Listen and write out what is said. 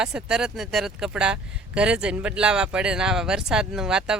પાસે તરત ને તરત કપડાં ઘરે જઈને બદલાવા પડે ને આવા વરસાદનું વાતાવરણ.